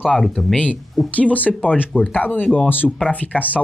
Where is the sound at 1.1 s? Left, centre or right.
Left.